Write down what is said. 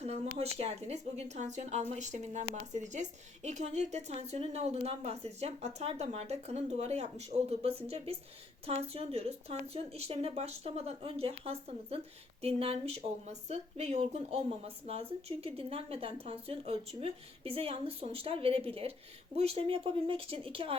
Kanalıma hoş geldiniz. Bugün tansiyon alma işleminden bahsedeceğiz. İlk öncelikle tansiyonun ne olduğundan bahsedeceğim. Atar damarda kanın duvara yapmış olduğu basınca biz tansiyon diyoruz. Tansiyon işlemine başlamadan önce hastamızın dinlenmiş olması ve yorgun olmaması lazım. Çünkü dinlenmeden tansiyon ölçümü bize yanlış sonuçlar verebilir. Bu işlemi yapabilmek için iki